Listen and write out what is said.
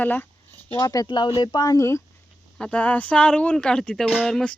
चला, वाप्यात लावलंय पाणी. आता सार ऊन काढते तवर मस्त.